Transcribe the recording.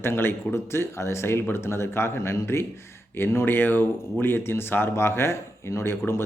திட்டங்களை கொடுத்து அதை செயல்படுத்தினதற்காக நன்றி. என்னுடைய ஊழியத்தின் சார்பாக என்னுடைய குடும்ப.